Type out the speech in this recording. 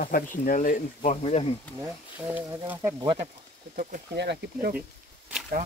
Sabe chinelo aí nos bosques, melhor. Né? É, é boa, tá? Eu tô com chinelo aqui porque eu... Aqui. Tá.